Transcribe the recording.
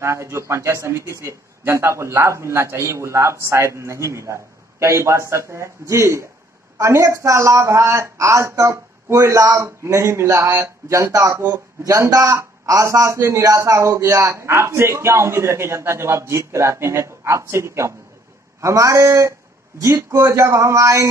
है, जो पंचायत समिति से जनता को लाभ मिलना चाहिए वो लाभ शायद नहीं मिला है, क्या ये बात सत्य है? जी, अनेक सा लाभ है, आज तक कोई लाभ नहीं मिला है जनता को। जनता आशा से निराशा हो गया। आपसे क्या उम्मीद रखे जनता जब आप जीत कर आते हैं तो आपसे भी क्या उम्मीद रखे? हमारे जीत को जब हम आएंगे।